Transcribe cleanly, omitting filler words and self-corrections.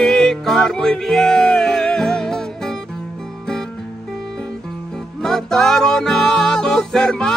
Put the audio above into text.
Explicar muy bien. Mataron a dos hermanos.